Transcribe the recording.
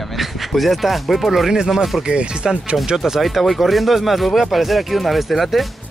Pues ya está, voy por los rines nomás porque sí están chonchotas. Ahorita voy corriendo, es más, los voy a aparecer aquí de una vez, ¿te late?